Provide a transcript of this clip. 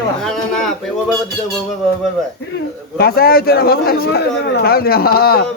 না না না, ও বাবা দিতে, বাবা বাবা। ফাঁসায় হইতো না, ফাঁসায় সামনে। হ্যাঁ।